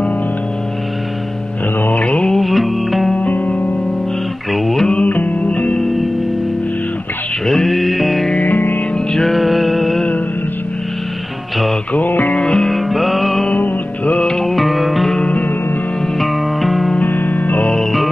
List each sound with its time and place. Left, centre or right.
2.3 s music: centre
3.2 s music: left
4.5 s a sound: centre
5.5 s music: left
5.8 s music: centre
7.4 s music: centre
8.4 s music: left
9.1 s music: centre
12.3 s music: left
12.7 s music: centre
13.6 s music: left
14.4 s music: centre
16.2 s music: centre
17.0 s music: left